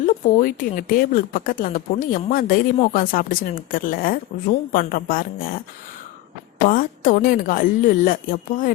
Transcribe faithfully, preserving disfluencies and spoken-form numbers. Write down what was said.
உள்ளே போயிட்டு எங்கள் டேபிளுக்கு பக்கத்தில் அந்த பொண்ணு எம்மா தைரியமாக உட்காந்து சாப்பிட்டுச்சுன்னு எனக்கு தெரில. ஜூம் பண்ணுறேன் பாருங்கள். பார்த்த உடனே எனக்கு அல்லு இல்லை எப்பா.